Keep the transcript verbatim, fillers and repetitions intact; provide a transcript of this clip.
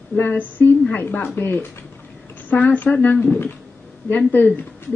Là xin hãy bảo vệ. Sa sa năng danh từ.